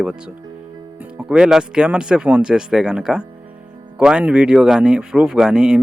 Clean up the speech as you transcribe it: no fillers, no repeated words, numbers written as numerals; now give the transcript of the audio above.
చేయవచ్చు. ఒకవేళ స్కామర్సే ఫోన్ చేస్తే కనుక కాయిన్ వీడియో కానీ ప్రూఫ్ కానీ.